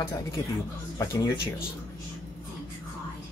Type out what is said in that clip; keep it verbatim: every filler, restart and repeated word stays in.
I can give you by giving you a cheers.